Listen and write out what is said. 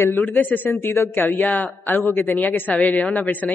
En Lourdes he sentido que había algo que tenía que saber, era una persona.